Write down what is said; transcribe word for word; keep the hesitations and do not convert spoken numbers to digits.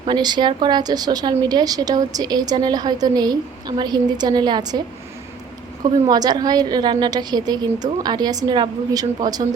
মানে শেয়ার করা আছে সোশ্যাল মিডিয়ায়, সেটা হচ্ছে এই চ্যানেলে হয়তো নেই, আমার হিন্দি চ্যানেলে আছে। খুবই মজার হয় রান্নাটা খেতে কিন্তু, আর ইয়াসিনের আব্বুর ভীষণ পছন্দ।